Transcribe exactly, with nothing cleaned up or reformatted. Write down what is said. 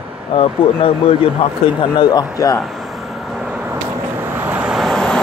ពួកនៅមើលយន្តហោះឃើញថានៅអស្ចារ្យ។